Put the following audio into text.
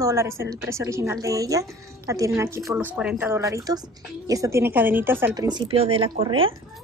Dólares era el precio original de ella. La tienen aquí por los 40 dolaritos. Y esta tiene cadenitas al principio de la correa.